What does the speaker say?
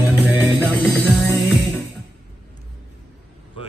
Hè năm nay.